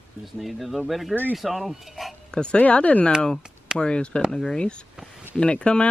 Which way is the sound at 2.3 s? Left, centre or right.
Left.